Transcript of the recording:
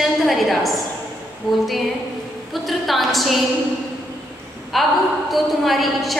संत हरिदास बोलते हैं, पुत्र तानसेन, अब तो तुम्हारी इच्छा।